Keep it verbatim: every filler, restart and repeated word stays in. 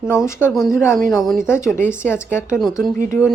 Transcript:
নমস্কার বন্ধুরা, আমি নবনীতা চলে এসেছি আজকে একটা নতুন ভিডিও।